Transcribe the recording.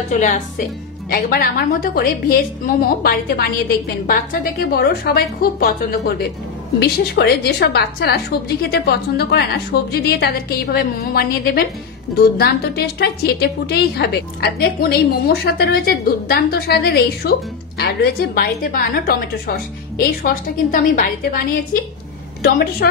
চলে আসছে। একবার আমার মতো করে ভেজ মোমো বাড়িতে বানিয়ে দেখবেন, বাচ্চা থেকে বড় সবাই খুব পছন্দ করবে। বিশেষ করে যেসব বাচ্চারা সবজি খেতে পছন্দ করে না, সবজি দিয়ে তাদেরকে এইভাবে মোমো বানিয়ে দেবেন, দুর্দান্ত টেস্ট হয়, চেটে ফুটেই খাবে। আর দেখুন এই মোমোর সাথে রয়েছে দুর্দান্ত স্বাদের এই স্যুপ, আর রয়েছে বাড়িতে বানানো টমেটো সস। এই সসটা কিন্তু আমি বাড়িতে বানিয়েছি। Tomato sauce.